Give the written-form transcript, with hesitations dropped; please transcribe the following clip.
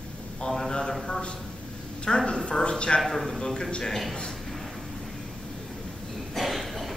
on another person. Turn to the first chapter of the book of James.